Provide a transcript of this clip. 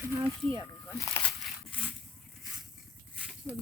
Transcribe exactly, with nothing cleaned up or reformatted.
หาเขี่ยมันก่อน.